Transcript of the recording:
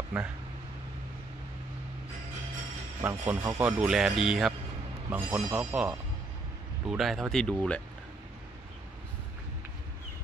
นะ บางคนเขาก็ดูแลดีครับ บางคนเขาก็ ดูได้เท่าที่ดูแหละ